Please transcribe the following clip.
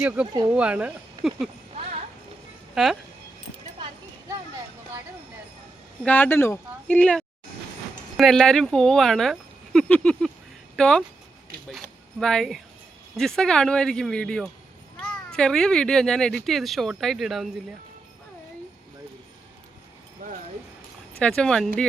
ഒക്കെ പോവാണ്. ഗാർഡനോ? ഇല്ല, എല്ലാരും പോവാണ്. Tom bye. ജിസ കാണുമായിരിക്കും വീഡിയോ. ചെറിയ വീഡിയോ ഞാൻ എഡിറ്റ് ചെയ്ത് ഷോർട്ടായിട്ട് ഇടാൻ ജില്ല. ചാച്ചൻ വണ്ടി.